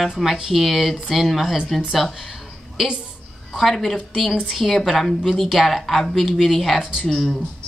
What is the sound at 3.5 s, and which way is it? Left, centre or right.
A woman's voice, centre.